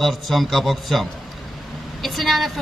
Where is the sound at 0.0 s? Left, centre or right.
Centre.